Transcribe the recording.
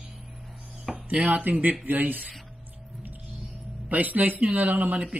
Ito yung ating beef, guys. Pa-slice nyo na lang na manipis.